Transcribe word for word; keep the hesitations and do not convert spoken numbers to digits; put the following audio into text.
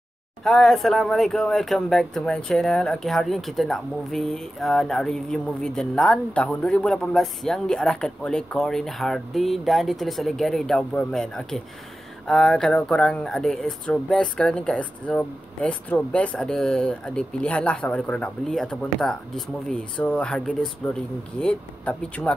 Hai, Assalamualaikum. Welcome back to my channel. Okay, hari ni kita nak movie, uh, nak review movie The Nun tahun dua ribu lapan belas yang diarahkan oleh Corin Hardy dan ditulis oleh Gary Dauberman. Okay. Uh, kalau korang ada Astro Best, sekarang ni kat Astro, Astro Best ada ada pilihan lah sama ada korang nak beli ataupun tak this movie. So harga dia sepuluh ringgit, tapi cuma